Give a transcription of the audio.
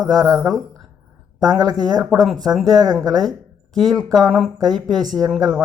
தாரர்கள் தங்களுக்கு ஏற்படும் சந்தேகங்களை கீழ்காணும் கைபேசி எண்கள்.